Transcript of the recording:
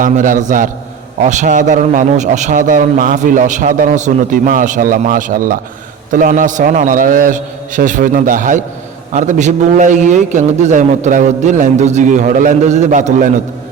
লামের আর যার। অসাধারণ মানুষ, অসাধারণ মাহফিল, অসাধারণ সুন্নতি, মাশাআল্লাহ, মাশাআল্লাহ। তইলে অনরা চন, অনরারে শেষ পর্যন্ত দেহাই। আঁর তো বেশি ভুক লাগি গিয়ে, কেঙ্গদি যাই মাত্র আগর দিন লাইন ধইজ্জি গই, হডে লাইন ধইজ্জি দে ভাতর লাইনত।